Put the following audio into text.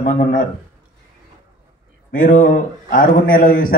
మంది ఉన్నారు. మీరు ఆరుగురిని ఎలా చేశారు?